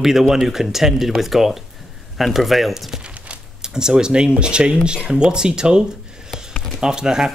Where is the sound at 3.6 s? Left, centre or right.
Centre.